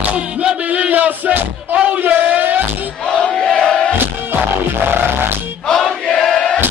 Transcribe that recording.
Let me hear y'all say, oh yeah. Oh yeah. Oh yeah. Oh yeah.